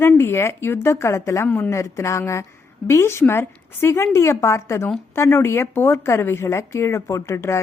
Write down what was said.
சிகண்டிய யுத்த களத்துல முன்னிறுத்தினாங்க. பீஷ்மர் சிகண்டிய பார்த்ததும் தன்னுடைய போர்க்கருவிகளை கீழே போட்டுடுறாரு.